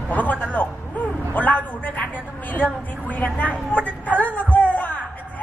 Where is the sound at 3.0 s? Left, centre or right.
Left.